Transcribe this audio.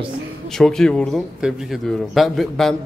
Çok iyi vurdun. Tebrik ediyorum. Ben